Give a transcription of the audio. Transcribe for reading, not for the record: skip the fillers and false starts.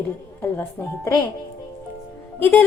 ಅಲ್ವಾ ಸ್ನೇಹಿತರೆ? ಇದೆಲ್ಲ.